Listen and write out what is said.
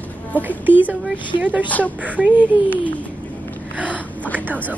Look at these over here. They're so pretty. Look at those.